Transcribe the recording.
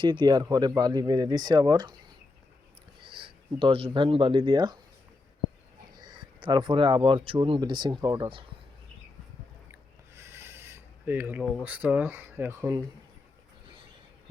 দেওয়ার পরে বালি মেরে দিছি আবার 10 ভ্যান বালি দিয়া, তারপরে আবার চুন, ব্লিচিং পাউডার। এই হলো অবস্থা এখন।